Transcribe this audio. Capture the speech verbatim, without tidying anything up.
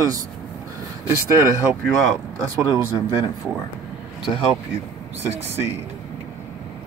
It's, it's there to help you out. That's what it was invented for, to help you succeed.